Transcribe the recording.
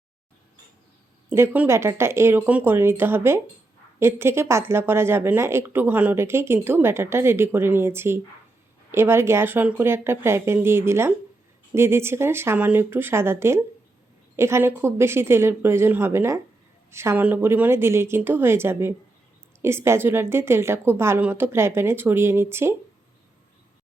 দেখুন, ব্যাটারটা এরকম করে নিতে হবে, এর থেকে পাতলা করা যাবে না, একটু ঘন রেখেই কিন্তু ব্যাটারটা রেডি করে নিয়েছি। এবার গ্যাস অন করে একটা ফ্রাই প্যান দিয়ে দিলাম। দিয়ে দিচ্ছি এখানে সামান্য একটু সাদা তেল। এখানে খুব বেশি তেলের প্রয়োজন হবে না, সামান্য পরিমাণে দিলেই কিন্তু হয়ে যাবে। স্প্যাচুলার দিয়ে তেলটা খুব ভালো মতো ফ্রাই প্যানে ছড়িয়ে নিচ্ছি।